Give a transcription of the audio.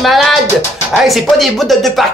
Malade! Hey, c'est pas des bouts de 2 par